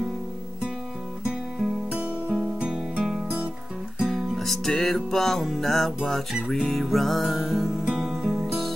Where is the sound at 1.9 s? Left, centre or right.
Right.